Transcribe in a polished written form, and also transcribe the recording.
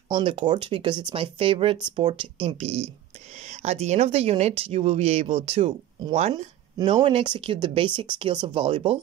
on the court because it's my favorite sport in PE. At the end of the unit, you will be able to 1. Know and execute the basic skills of volleyball.